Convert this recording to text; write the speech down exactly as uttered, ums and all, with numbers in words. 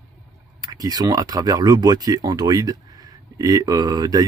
qui sont à travers le boîtier Android. Et euh, d'ailleurs,